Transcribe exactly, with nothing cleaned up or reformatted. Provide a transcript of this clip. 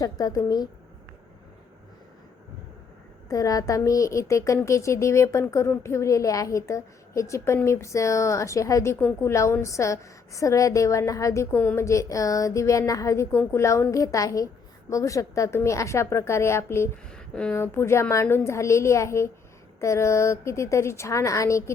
शकता तुम्ही. तर आता मी इथे कणकेचे दिवे पण करून ठेवलेले आहेत. ह्याची पण मी स असे हळदी कुंकू लावून स सगळ्या देवांना हळदी कुंकू म्हणजे दिव्यांना हळदी कुंकू लावून घेत आहे. बघू शकता तुम्ही, अशा प्रकारे आपली पूजा मांडून झालेली आहे. तर कितीतरी छान आणि.